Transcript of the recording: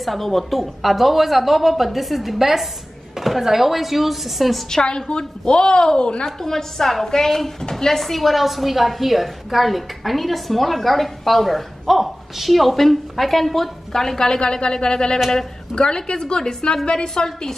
Adobo too. Adobo is adobo, but this is the best because I always use since childhood. Whoa, not too much salt, okay? Let's see what else we got here. Garlic. I need a smaller garlic powder. Oh, she opened. I can put garlic, garlic, garlic, garlic, garlic, garlic, garlic. Garlic is good. It's not very salty.